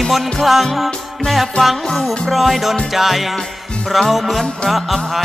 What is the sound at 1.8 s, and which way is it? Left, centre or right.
Music, centre.